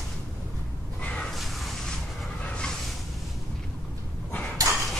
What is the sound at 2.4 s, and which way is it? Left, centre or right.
Vehicle, centre.